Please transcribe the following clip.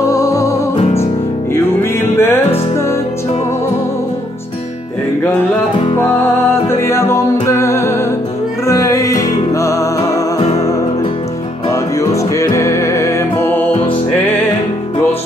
Y humildes techos tengan la patria donde reinar. A Dios queremos en los